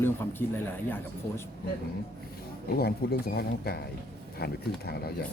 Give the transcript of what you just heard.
เรื่องความคิดหลาย ๆ อย่างกับโค้ช อือหือ เมื่อวานพูดเรื่องสภาพร่างกายผ่านไปครึ่งทางแล้วอย่าง